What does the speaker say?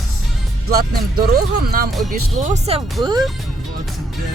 Платним дорогам нам обійшлося в 29.